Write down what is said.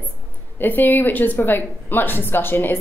The theory which has provoked much discussion is